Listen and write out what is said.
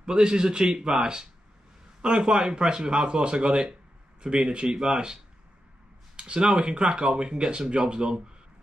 But this is a cheap vice, and I'm quite impressed with how close I got it for being a cheap vice. So now we can crack on, we can get some jobs done.